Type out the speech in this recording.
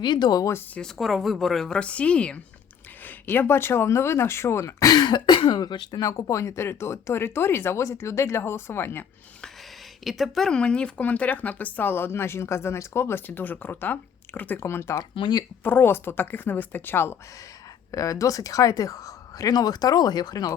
Відео, ось скоро вибори в Росії. І я бачила в новинах, що, вибачте, на окупованій території завозять людей для голосування. І тепер мені в коментарях написала одна жінка з Донецької області, дуже крута, крутий коментар. Мені просто таких не вистачало. Досить хаяти хрінових тарологів, хрінових.